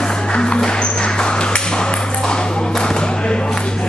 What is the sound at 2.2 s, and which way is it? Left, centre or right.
Thump, left.